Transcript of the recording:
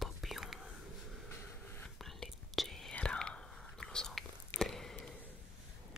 Po' più leggera, non lo so.